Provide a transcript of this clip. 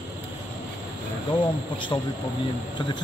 Gołąb pocztowy powinien przede wszystkim